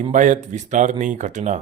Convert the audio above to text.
લિંબાયત વિસ્તારની ઘટના.